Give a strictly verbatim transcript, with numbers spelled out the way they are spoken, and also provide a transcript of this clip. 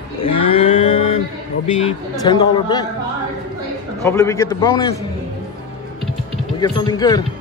And it'll be ten dollar bet. Hopefully we get the bonus. We get something good.